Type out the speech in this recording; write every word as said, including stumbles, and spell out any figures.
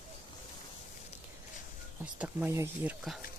Ось так моя гірка.